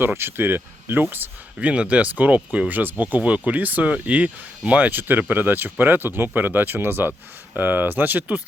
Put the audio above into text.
44 Lux. Він іде з коробкою вже з боковою кулісою і має 4 передачі вперед, одну передачу назад. Значить, тут